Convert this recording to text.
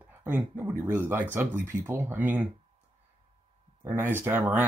I mean, nobody really likes ugly people. I mean, they're nice to have around.